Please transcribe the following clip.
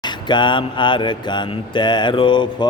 Ahkam Arkan 13।